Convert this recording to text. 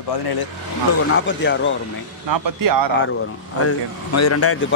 17 உங்களுக்கு ஒரு 46 ரூபா வரும்ண்ணே. 46. 6 வரும். அது 2000.